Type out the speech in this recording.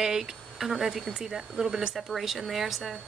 I don't know if you can see that little bit of separation there, so.